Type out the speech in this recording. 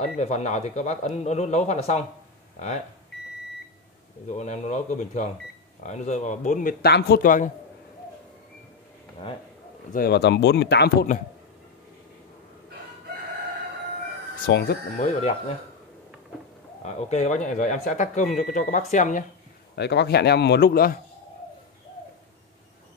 Ấn về phần nào thì các bác ấn nút nấu phát là xong. Đấy. Ví dụ em nó nấu cứ bình thường. Đấy, nó rơi vào 48 phút các bác nhé. Đấy, rơi vào tầm 48 phút này. Xoong rất mới và đẹp nhé. Đấy, ok các bác nhé, rồi em sẽ tắt cơm cho các bác xem nhé. Đấy, các bác hẹn em một lúc nữa.